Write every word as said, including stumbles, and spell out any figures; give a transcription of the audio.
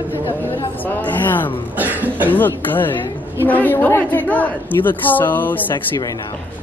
Damn, you look good. You know, he No, I do not. You look so sexy right now.